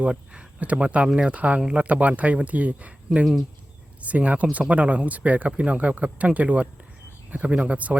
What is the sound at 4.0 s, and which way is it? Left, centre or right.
Speech, right.